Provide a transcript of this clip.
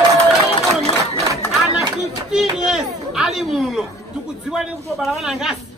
Ana 15 years ali muno, tikudziwa lini kuti wabala wana angasi.